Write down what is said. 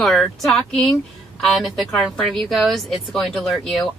Or talking, if the car in front of you goes, it's going to alert you.